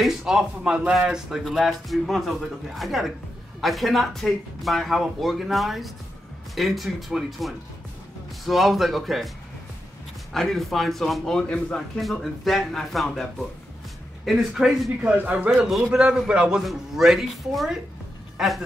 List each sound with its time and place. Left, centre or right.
0.3 s a man's voice: centre
10.3 s a man's voice: centre
15.0 s a man's voice: centre